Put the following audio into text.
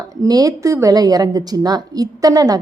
நேற்று விலை இறங்குச்சுன்னா இத்தனை நகை.